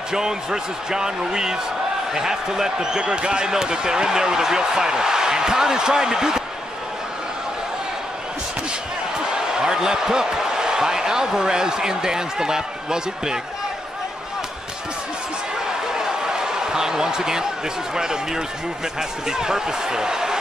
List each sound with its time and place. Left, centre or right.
0.1 s speech: centre
9.2 s speech: centre
15.9 s a sound: centre
17.9 s speech: centre